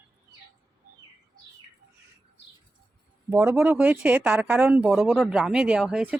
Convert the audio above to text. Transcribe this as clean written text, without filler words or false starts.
বড় বড় হয়েছে, তার কারণ বড় বড় ড্রামে দেওয়া হয়েছে।